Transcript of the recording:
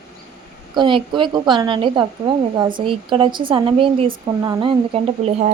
కొంచెం ఎక్కువ ఎక్కువ కొననండి, తక్కువే. Because ఇక్కడ వచ్చి సన్నబియ్యం తీసుకున్నాను, ఎందుకంటే పులిహోర.